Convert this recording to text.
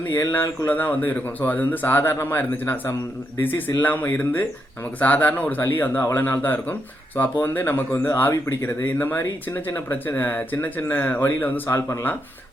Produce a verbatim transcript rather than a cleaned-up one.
ஏழு நாளுக்குள்ள தான் வந்து இருக்கும். ஸோ அது வந்து சாதாரணமாக இருந்துச்சுன்னா, சம் டிசீஸ் இல்லாமல் இருந்து நமக்கு சாதாரண ஒரு சளி வந்து அவ்வளோ நாள் தான் இருக்கும். ஸோ அப்போ வந்து நமக்கு வந்து ஆவி பிடிக்கிறது, இந்த மாதிரி சின்ன சின்ன பிரச்சனை, சின்ன சின்ன வழியில வந்து சால்வ் பண்ணலாம்.